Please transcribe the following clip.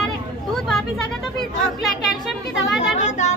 दूध वापिस आ गया तो फिर कैल्शियम की दवा डाल।